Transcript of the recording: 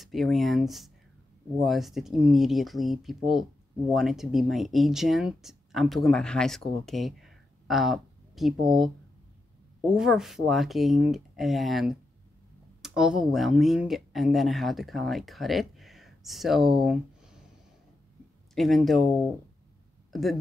Experience was that immediately people wanted to be my agent. I'm talking about high school, okay? People overflocking and overwhelming, and then I had to kind of like cut it. So even though the